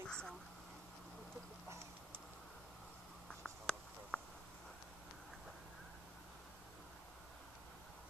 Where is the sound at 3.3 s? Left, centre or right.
Centre.